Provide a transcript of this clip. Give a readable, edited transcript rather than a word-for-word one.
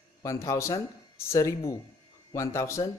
1000, 1000. 1000.